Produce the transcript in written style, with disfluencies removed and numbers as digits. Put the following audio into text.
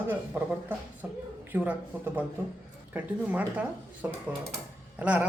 ಬರ್ಬರ್ತಾ ಸ್ವಲ್ಪ ಕ್ಯೂರ್ ಆಗ್ಕೋತ ಬಂತು. ಕಂಟಿನ್ಯೂ ಮಾಡ್ತಾ ಸ್ವಲ್ಪ ಎಲ್ಲ ಆರಾಮ.